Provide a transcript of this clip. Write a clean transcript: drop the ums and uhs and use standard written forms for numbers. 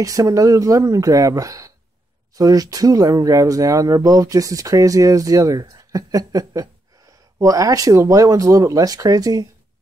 Makes him another Lemongrab. So there's two Lemongrabs now, and they're both just as crazy as the other. Well, actually, the white one's a little bit less crazy.